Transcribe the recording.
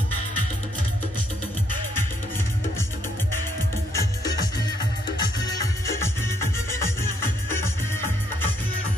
(no speech)